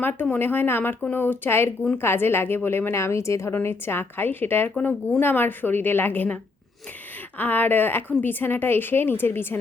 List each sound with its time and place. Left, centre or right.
0.0 s a woman's voice: left
3.5 s a woman's voice: left